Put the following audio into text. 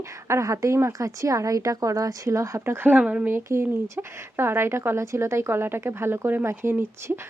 আর হাতেই মাখাচ্ছি। আড়াইটা কলা ছিল, হাফটা কলা আমার মেয়ে খেয়ে নিয়েছে, তো আড়াইটা কলা ছিল, তাই কলাটাকে ভালো করে মাখিয়ে নিচ্ছি।